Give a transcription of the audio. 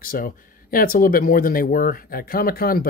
So yeah, it's a little bit more than they were at Comic-Con, but